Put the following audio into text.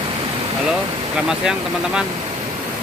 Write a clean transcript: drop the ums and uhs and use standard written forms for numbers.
Halo, selamat siang teman-teman.